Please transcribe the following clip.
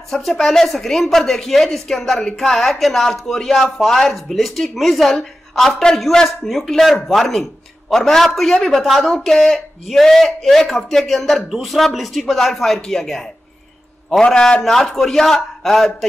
सबसे पहले स्क्रीन पर देखिए जिसके अंदर लिखा है कि North Korea fires ballistic missile after US nuclear warning। और मैं आपको यह भी बता दूं कि ये एक हफ्ते के अंदर दूसरा ballistic missile fire किया गया है और नॉर्थ कोरिया।